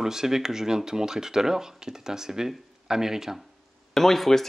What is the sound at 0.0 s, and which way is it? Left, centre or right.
Speech, centre.